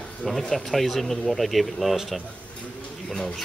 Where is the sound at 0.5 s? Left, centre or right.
Centre.